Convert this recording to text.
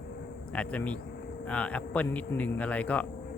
อาจจะมี แอปเปิลนิดนึงอะไรก็